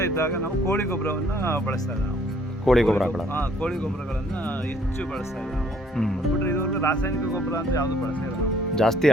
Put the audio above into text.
ಇದ್ದಾಗ ನಾವು ಕೋಳಿ ಗೊಬ್ಬರವನ್ನು ಬಳಸ್ತಾ ಇದ್ದೇವೆ ನಾವು. ಕೋಳಿ ಗೊಬ್ಬರಗಳು. ಕೋಳಿ ಗೊಬ್ಬರಗಳನ್ನು ಹೆಚ್ಚು ಬಳಸ್ತಾ ಇದ್ದೇವೆ ನಾವು. ಬಿಟ್ಟರೆ ಇದುವರೆಗೂ ರಾಸಾಯನಿಕ ಗೊಬ್ಬರ ಅಂತ ಯಾವುದು ಬಳಸ್ತಾ ಇಲ್ಲ ನಾವು. ಜಾಸ್ತಿ.